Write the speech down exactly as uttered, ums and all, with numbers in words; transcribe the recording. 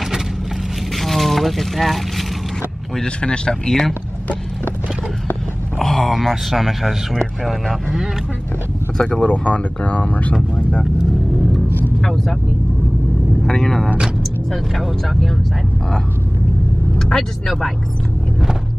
Oh, look at that. We just finished up eating. Oh, my stomach has this weird feeling now. Mm-hmm. It's like a little Honda Grom or something like that. Kawasaki. How do you know that? So it's Kawasaki on the side. Uh, I just know bikes.